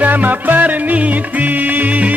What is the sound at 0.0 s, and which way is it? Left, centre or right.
Music, right.